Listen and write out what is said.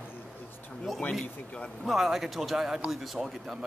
In terms of when you think you'll have the No, like I told you, I believe this will all get done by.